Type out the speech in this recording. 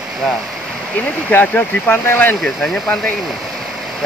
Nah, ini tidak ada di pantai lain guys, hanya pantai ini.